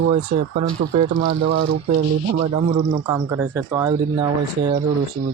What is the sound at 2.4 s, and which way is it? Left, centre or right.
Speech, centre.